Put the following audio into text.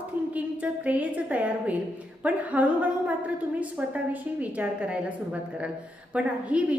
थिंकिंगचं craze तयार होईल, पण हळूहळू मात्र तुम्ही स्वतःविषयी विचार करायला सुरुवात कराल. पण ही